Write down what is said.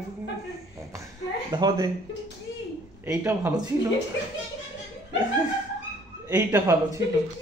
দাও দে। এইটা ভালো ছিল, এইটা ভালো ছিল।